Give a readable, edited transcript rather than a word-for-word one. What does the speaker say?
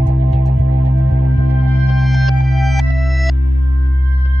(no speech)